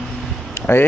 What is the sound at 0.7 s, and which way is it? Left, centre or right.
Speech, left.